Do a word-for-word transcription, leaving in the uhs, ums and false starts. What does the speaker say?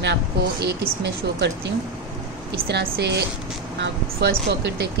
मैं आपको एक इसमें शो करती हूँ। इस तरह से आप फर्स्ट पॉकेट देखें।